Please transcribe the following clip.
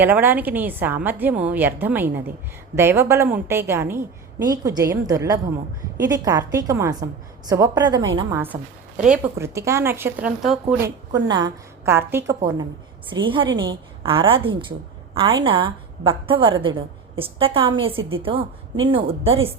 గెలవడానికి నీ సామర్థ్యము వ్యర్థమైనది. దైవబలం ఉంటే గాని నీకు జయం దుర్లభము. ఇది కార్తీక మాసం, శుభప్రదమైన మాసం. రేపు కృత్తికా నక్షత్రంతో కూడుకున్న కార్తీక పౌర్ణమి. శ్రీహరిని ఆరాధించు. ఆయన భక్తవరదుడు. ఇష్టకామ్య సిద్ధితో నిన్ను ఉద్ధరిస్తాడు.